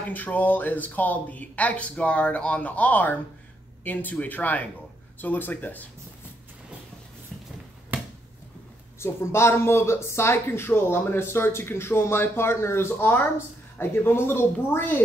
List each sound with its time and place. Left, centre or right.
0.1 s speech: left
7.9 s finger snapping: right
9.0 s speech: left